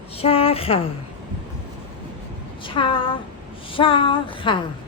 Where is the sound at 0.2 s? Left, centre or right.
Centre.